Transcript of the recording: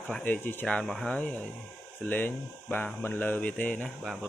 Class A ជាច្រើនមកហើយហើយសលេងបាទមិនលើវាទេណាបាទ។